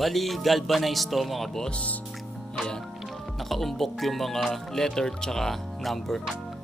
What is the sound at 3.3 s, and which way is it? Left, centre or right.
Speech, centre.